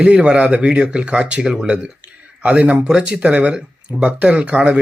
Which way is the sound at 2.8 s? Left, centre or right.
Centre.